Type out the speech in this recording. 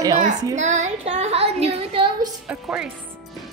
Ails you? No, I can have noodles. Of course.